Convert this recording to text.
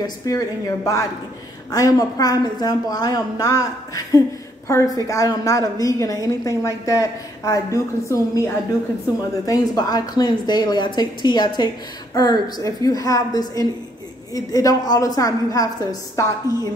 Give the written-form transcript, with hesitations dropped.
Your spirit and your body. I am a prime example. I am not perfect. I am not a vegan or anything like that. I do consume meat. I do consume other things, but I cleanse daily. I take tea. I take herbs. If you have this in it don't all the time you have to stop eating.